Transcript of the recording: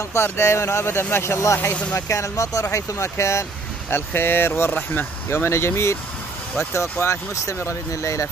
الأمطار دائما وأبدا ما شاء الله، حيثما كان المطر وحيثما كان الخير والرحمة. يومنا جميل والتوقعات مستمرة بإذن الله إلى.